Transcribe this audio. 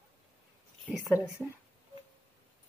इस तरह से।